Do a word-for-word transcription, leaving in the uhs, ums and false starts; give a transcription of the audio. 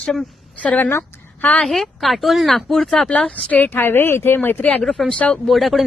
सर्वांना. हा आहे काटोल नागपूरचा आपला स्टेट हायवे. इथे मैत्री ॲग्रो फार्म्सच्या बोर्डाकडून.